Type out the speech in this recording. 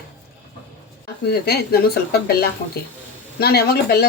ಕುದಿತೈತೆ. ನಾನು ಸ್ವಲ್ಪ ಬೆಲ್ಲ ಹಾಕ್ಕೊತೀನಿ. ನಾನು ಯಾವಾಗಲೂ ಬೆಲ್ಲ.